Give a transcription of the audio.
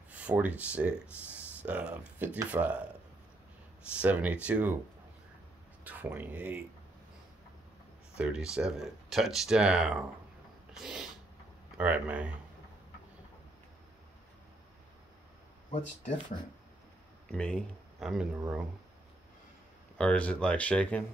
46, 55, 72, 28, 37. Touchdown. All right, man. What's different? Me? I'm in the room. Or is it like shaking?